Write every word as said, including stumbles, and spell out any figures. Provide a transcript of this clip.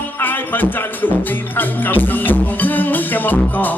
อายพระจันทร์ดวงนี้ท่านกำลังมอง ถึงจะมองก็